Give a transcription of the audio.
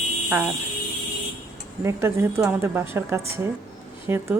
আর লেকটা যেহেতু আমাদের বাসার কাছে, সেহেতু।